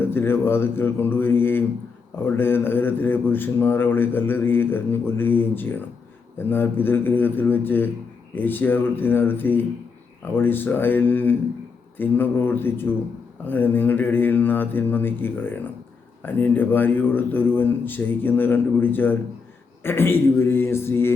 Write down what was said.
നഗരത്തിലെ വാതിൽക്കൽ കൊണ്ടുവരികയും അവളുടെ നഗരത്തിലെ പുരുഷന്മാർ അവളെ കല്ലെറിഞ്ഞ് കൊല്ലുകയും ചെയ്യണം. എന്നാൽ പിതൃഗൃഹത്തിൽ വെച്ച് വേശ്യാവൃത്തി നടത്തി അവൾ ഇസ്രായേലിൽ തിന്മ പ്രവർത്തിച്ചു. അങ്ങനെ നിങ്ങളുടെ ഇടയിൽ നിന്ന് ആ തിന്മ നീക്കിക്കളയണം. അന്യന്റെ ഭാര്യയോടൊത്തൊരുവൻ ശയിക്കുന്നത് കണ്ടുപിടിച്ചാൽ ഇരുവരെയും സ്ത്രീയെയും.